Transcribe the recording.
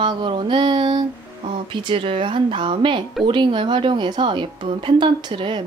마지막으로는 비즈를 한 다음에 오링을 활용해서 예쁜 펜던트를